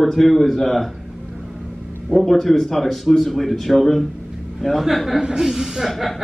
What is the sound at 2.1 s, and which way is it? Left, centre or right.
Speech, centre.